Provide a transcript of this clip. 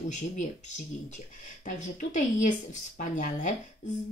U siebie przyjęcie. Także tutaj jest wspaniale.